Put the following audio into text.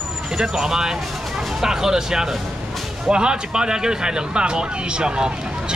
伊这大麦，大颗的虾仁，外口一包了叫你开200块以上哦。